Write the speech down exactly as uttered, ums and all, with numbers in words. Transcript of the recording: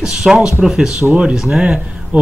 Só os professores, né?